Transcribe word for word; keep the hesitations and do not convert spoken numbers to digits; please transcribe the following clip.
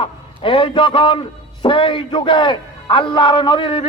এই যখন সেই যুগে আল্লাহর নবীর।